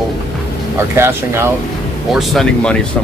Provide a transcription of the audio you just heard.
Are cashing out or sending money somewhere.